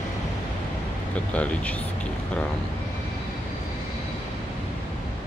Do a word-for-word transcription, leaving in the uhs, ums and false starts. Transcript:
Католический храм.